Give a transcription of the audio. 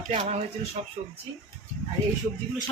আনা হয়েছিল সব সবজি, আর এই সবজিগুলো।